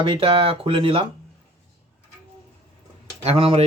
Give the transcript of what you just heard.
চাবিটা খুলে নিলাম। এখন আমরা।